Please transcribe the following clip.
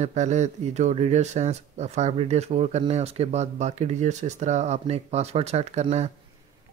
पहले ये जो डिजिट्स हैं 5 डिजिट्स वो करने हैं, उसके बाद बाकी डिजिट्स। इस तरह आपने एक पासवर्ड सेट करना है।